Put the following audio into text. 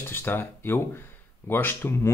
Tá? Eu gosto muito.